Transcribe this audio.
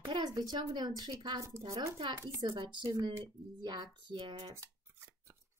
Teraz wyciągnę trzy karty Tarota i zobaczymy, jakie